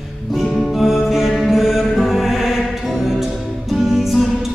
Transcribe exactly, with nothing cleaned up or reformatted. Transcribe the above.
Nimmer werden gerettet, die sind.